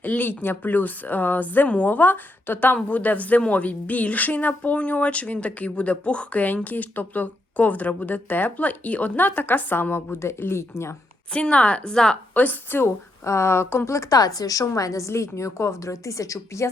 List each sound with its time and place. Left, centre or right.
0.0 s speech: left
6.7 s speech: left
10.4 s a woman's voice: left
11.3 s speech: left
12.3 s speech: left
12.8 s a woman's voice: left